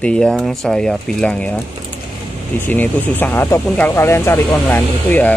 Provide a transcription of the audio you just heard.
Yang saya bilang ya, di sini itu susah, ataupun kalau kalian cari online itu ya.